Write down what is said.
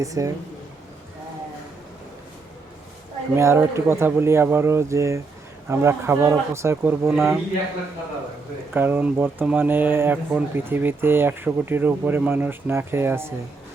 দিছে। আমি আরও একটি কথা বলি আবারও যে আমরা খাবার অপচয় করব না, কারণ বর্তমানে এখন পৃথিবীতে 100 কোটির উপরে মানুষ না খেয়ে আছে।